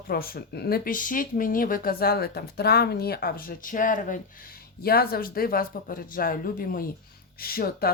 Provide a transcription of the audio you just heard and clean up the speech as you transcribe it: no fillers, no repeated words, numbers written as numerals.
Прошу, не пишіть мені, ви казали там в травні, а вже червень. Я завжди вас попереджаю, любі мої, що